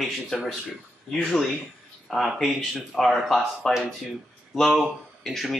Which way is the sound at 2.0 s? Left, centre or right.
Centre.